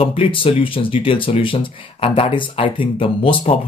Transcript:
Complete solutions, detailed solutions, and that is, I think, the most